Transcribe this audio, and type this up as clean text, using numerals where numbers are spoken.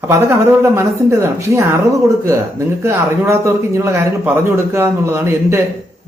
അപ്പൊ അതൊക്കെ അവരവരുടെ മനസ്സിന്റെതാണ്. പക്ഷെ ഈ അറിവ് കൊടുക്കുക, നിങ്ങൾക്ക് അറിഞ്ഞൂടാത്തവർക്ക് ഇങ്ങനെയുള്ള കാര്യങ്ങൾ പറഞ്ഞു കൊടുക്കുക എന്നുള്ളതാണ് എന്റെ